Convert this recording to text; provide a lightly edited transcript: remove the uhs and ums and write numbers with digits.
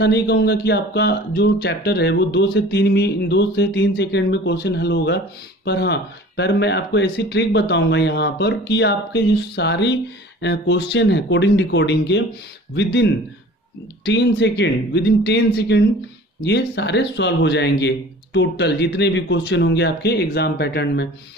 नहीं कहूँगा कि आपका जो चैप्टर है वो 2 से 3 सेकेंड में क्वेश्चन हल होगा, पर हाँ, पर मैं आपको ऐसी ट्रिक बताऊंगा यहाँ पर कि आपके जो सारी क्वेश्चन है कोडिंग डिकोडिंग के विद इन 10 second ये सारे सॉल्व हो जाएंगे, टोटल जितने भी क्वेश्चन होंगे आपके एग्जाम पैटर्न में।